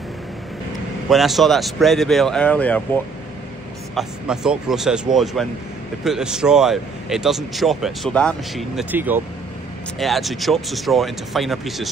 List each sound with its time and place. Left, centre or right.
1.0 s speech: centre